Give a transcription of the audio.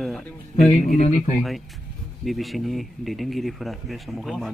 दैदेनगिरिफोरखौहाय बिबिसिनि दैदेनगिरिफोरा बे समावहाय।